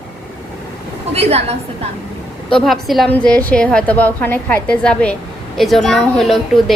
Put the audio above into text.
খুবই জাল আছে। তো ভাবছিলাম যে সে হয়তোবা ওখানে খাইতে যাবে, এজন্য হলো একটু।